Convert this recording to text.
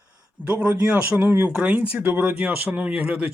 Доброго дня, шановні українці, доброго дня, шановні глядачі.